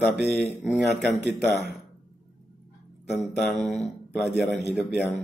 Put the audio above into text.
Tapi mengingatkan kita tentang pelajaran hidup yang